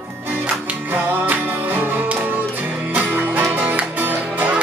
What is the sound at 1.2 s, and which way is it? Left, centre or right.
Music, right.